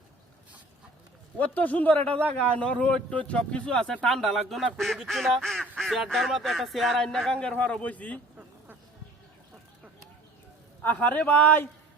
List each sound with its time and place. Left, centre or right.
1.4 s a man's voice: left
8.4 s vehicle: right
10.8 s speech: left